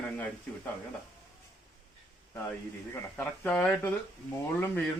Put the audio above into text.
അങ്ങ് അടിച്ചു വിട്ടാൽ മതി കേട്ടോ. ഈ രീതി കേട്ടോ, കറക്റ്റായിട്ടത് മുകളിലും വീഴണം.